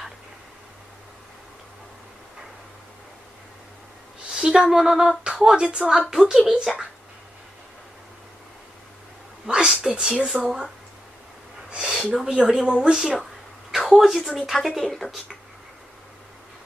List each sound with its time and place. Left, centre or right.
4.3 s speech: centre
9.5 s speech: centre
12.3 s speech: centre
12.9 s speech: centre